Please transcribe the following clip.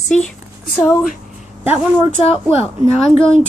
See? So that one works out well. Now I'm going